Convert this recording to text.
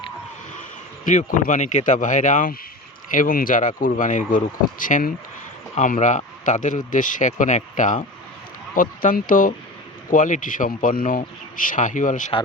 প্রিয় কুরবানি ক্রেতা ভাইরা এবং যারা কুরবানির গরু খুঁজছেন, আমরা তাদের উদ্দেশ্যে এখন একটা অত্যন্ত কোয়ালিটি সম্পন্ন শাহিওয়াল সার।